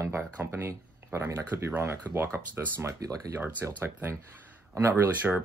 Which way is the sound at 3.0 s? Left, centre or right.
Right.